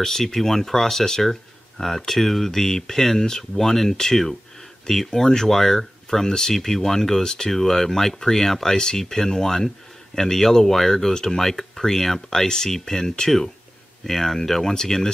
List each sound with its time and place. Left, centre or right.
0.0 s speech: centre